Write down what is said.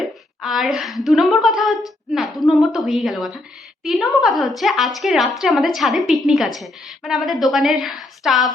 আর 2 নম্বর কথা হচ্ছে, না 2 নম্বর তো হয়েই গেল কথা, 3 নম্বর কথা হচ্ছে আজকে রাত্রে আমাদের ছাদে পিকনিক আছে। মানে আমাদের দোকানের স্টাফ,